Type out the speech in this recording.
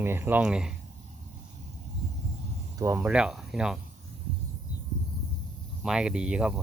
นี่ร่องนี่ ท่วมหมดแล้วพี่น้อง ไม้ก็ดีครับ